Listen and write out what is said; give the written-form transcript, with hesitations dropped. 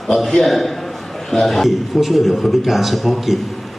ตอนเที่ยง นะ ผู้ช่วยเหลือคนพิการเฉพาะกิจ